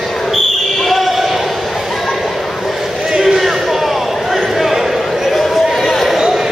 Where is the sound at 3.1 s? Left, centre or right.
Centre.